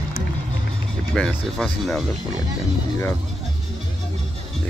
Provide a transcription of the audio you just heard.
Bueno, estoy fascinado por la cantidad de